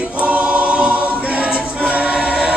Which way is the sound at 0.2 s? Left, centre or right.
Right.